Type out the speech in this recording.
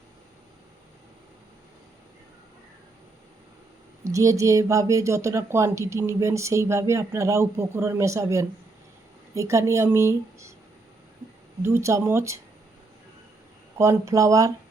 যে যেভাবে যতটা কোয়ান্টিটি নেবেন সেইভাবে আপনারা উপকরণ মেশাবেন। এখানে আমি 2 চামচ কর্নফ্লাওয়ার।